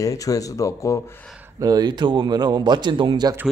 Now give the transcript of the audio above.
조회수도 없고 유튜브 보면은 멋진 동작.